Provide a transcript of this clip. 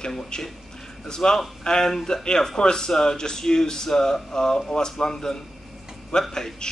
Can watch it as well. And yeah, of course, just use OWASP London webpage.